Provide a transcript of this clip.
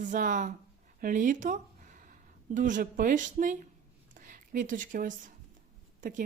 За літо. Дуже пишний. Квіточки ось такі.